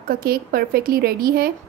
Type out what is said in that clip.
आपका cake perfectly ready है।